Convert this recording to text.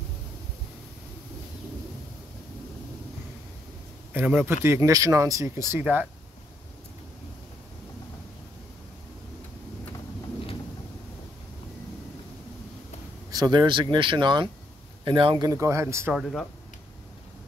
And I'm going to put the ignition on so you can see that. So there's ignition on. And now I'm going to go ahead and start it up.